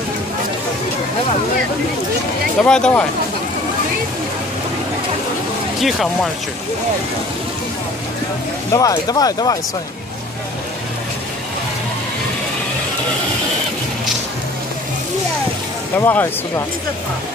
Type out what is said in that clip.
Давай, давай. Тихо, мальчик. Давай, давай, давай, Соня. Давай сюда.